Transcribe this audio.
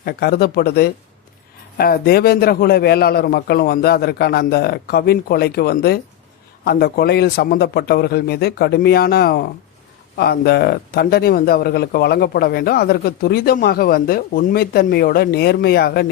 கருதப்படுது. தேவேந்திரகுல வேளாளர் மக்களும் வந்து அதற்கான அந்த கவின் கொலைக்கு வந்து அந்த கொலையில் சம்மந்தப்பட்டவர்கள் மீது கடுமையான அந்த தண்டனை வந்து அவர்களுக்கு வழங்கப்பட வேண்டும். அதற்கு துரிதமாக வந்து உண்மைத்தன்மையோட நேர்மையாக.